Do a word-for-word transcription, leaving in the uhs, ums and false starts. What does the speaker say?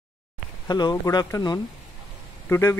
Hello, good afternoon. Today.